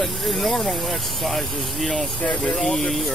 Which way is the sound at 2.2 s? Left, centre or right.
Left.